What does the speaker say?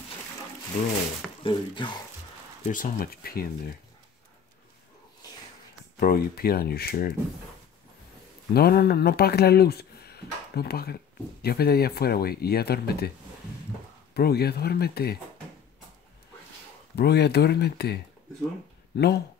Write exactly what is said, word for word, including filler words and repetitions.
Bro. There we go. There's so much pee in there. Bro, you peed on your shirt. No, no, no, no apague la luz. No apague. Ya vete allá afuera, güey. Y ya duérmete. Bro, ya duérmete. Bro, ya duérmete. This one? No.